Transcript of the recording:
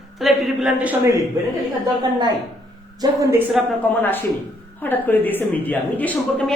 তাহলে ট্রি প্লান্টেশনে লিখবেন, এটা লেখার দরকার নাই। যখন দেখছেন আপনার কমন আসেনি, হঠাৎ করে দিয়েছে মিডিয়া, মিডিয়া সম্পর্কে আমি।